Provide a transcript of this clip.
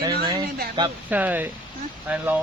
ใช่ไหม กับ ใช่ เรา